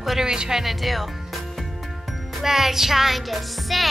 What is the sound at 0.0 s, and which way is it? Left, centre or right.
Speech, centre.